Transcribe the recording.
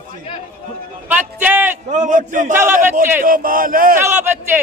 25, 25, 25।